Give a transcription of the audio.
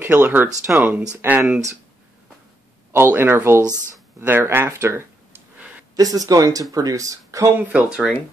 kilohertz tones and all intervals thereafter. This is going to produce comb filtering.